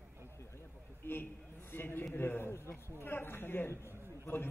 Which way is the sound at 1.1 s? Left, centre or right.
Left.